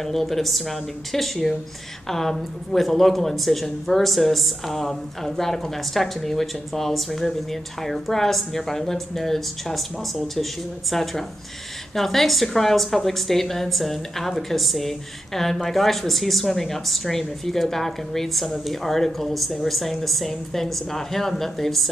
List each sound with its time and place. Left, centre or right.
0.0 s a woman's voice: centre